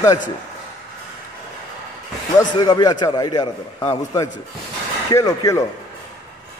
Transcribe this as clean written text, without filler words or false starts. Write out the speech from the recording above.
अच्छे, बस अभी अच्छा रहा, आइडिया आ रहा तेरा। हाँ, उतना अच्छे, खेलो खेलो।